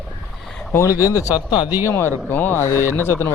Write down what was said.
உங்களுக்கு இந்த சத்தம் அதிகமாக இருக்கும். அது என்ன சத்தம்னு.